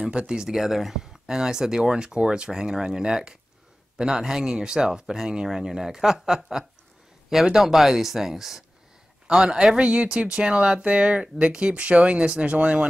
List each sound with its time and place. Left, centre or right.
0.0 s speech: centre